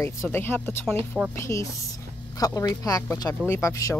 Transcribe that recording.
So they have the 24-piece cutlery pack, which I believe I've showed.